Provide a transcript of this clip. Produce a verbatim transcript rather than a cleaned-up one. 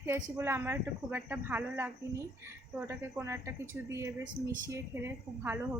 খেয়েছি বলে আমার একটা খুব একটা ভালো লাগেনি। তো ওটাকে কোনো একটা কিছু দিয়ে বেশ মিশিয়ে খেলে খুব ভালো হবে।